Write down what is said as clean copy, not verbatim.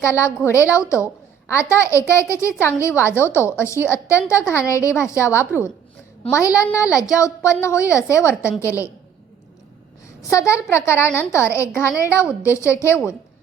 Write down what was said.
एकाला घोडे लावतो, आता एका एकाची चांगली वाजवतो अशी अत्यंत घाणेरडी भाषा वापरून महिलांना लज्जा उत्पन्न होईल असे वर्तन केले. सदर प्रकारानंतर एक घाणेरडा उद्देश ठेवून.